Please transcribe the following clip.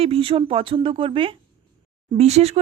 ভীষণ পছন্দ করবে। বিশেষ করে।